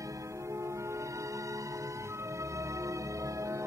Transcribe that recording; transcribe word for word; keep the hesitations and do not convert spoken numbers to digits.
(no speech)